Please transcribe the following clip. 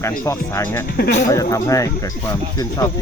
การฟอกสารเนี่ยก็จะทำให้เกิดความชื่นชอบ